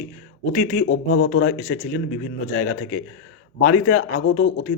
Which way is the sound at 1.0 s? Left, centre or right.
Left.